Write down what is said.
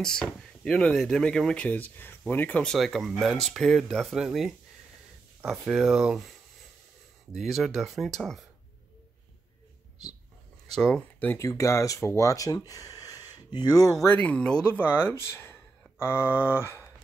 You know, they did make them with kids. When it comes to like a men's pair, definitely, I feel these are definitely tough. So, thank you guys for watching. You already know the vibes.